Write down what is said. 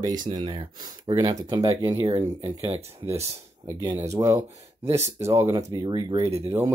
Basin in there. We're going to have to come back in here and connect this again as well. This is all going to have to be regraded. It almost